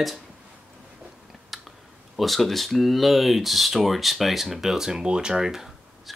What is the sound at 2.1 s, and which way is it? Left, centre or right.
Speech, centre.